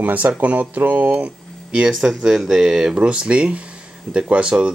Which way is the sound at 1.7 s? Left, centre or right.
Centre.